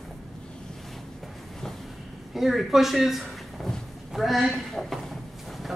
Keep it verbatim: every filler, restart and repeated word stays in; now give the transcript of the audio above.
Here he pushes, drag.